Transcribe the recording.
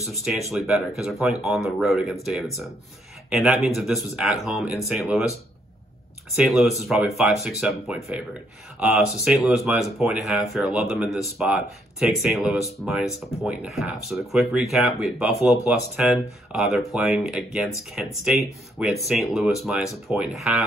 Substantially better because they're playing on the road against Davidson. And that means if this was at home in St. Louis, St. Louis is probably a 5, 6, 7 point favorite. So St. Louis minus 1.5 here. I love them in this spot. Take St. Louis minus 1.5. So the quick recap, we had Buffalo plus 10. They're playing against Kent State. We had St. Louis minus 1.5.